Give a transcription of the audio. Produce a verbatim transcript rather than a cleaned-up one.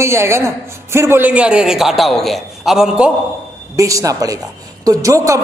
नहीं जाएगा ना, फिर बोलेंगे अरे अरे घाटा हो गया, अब हमको बेचना पड़ेगा। तो जो कंपनी।